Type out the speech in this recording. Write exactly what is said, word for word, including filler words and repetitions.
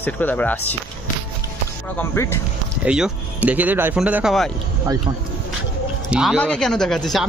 Set করে তারপরে আসছি। কমপ্লিট। এই যে দেখিয়ে দে আইফোনটা দেখা ভাই। আইফোন আমাকে কেন দেখাচ্ছিস?